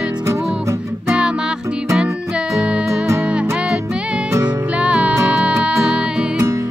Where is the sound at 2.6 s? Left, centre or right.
Centre.